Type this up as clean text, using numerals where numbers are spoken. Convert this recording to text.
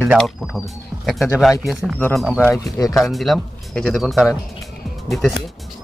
Output হবে। একটা যাবে আইপিএস এ, ধরুন আমরা কারেন্ট দিলাম, এই যে দেখুন কারেন্ট দিতেছি।